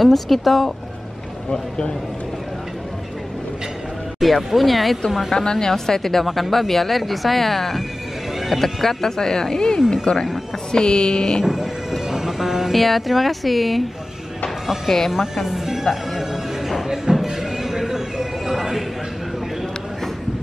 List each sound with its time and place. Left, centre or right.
0.0 s speech: centre
1.5 s speech: left
4.2 s speech: centre
5.3 s speech: left
6.2 s speech: centre; by 9.8 s left
10.1 s speech: left
11.4 s train: centre
12.1 s music: centre
12.7 s speech: centre
15.0 s speech: centre
15.4 s music: centre